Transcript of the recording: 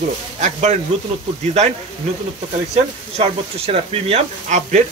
একবারে নতুনত্ব ডিজাইন, নতুনত্ব কালেকশন, সর্বোচ্চ সেরা প্রিমিয়াম আপডেট।